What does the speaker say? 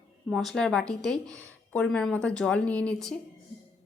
মশলার বাটিতেই পরিমাণ মতো জল নিয়ে নিচ্ছি।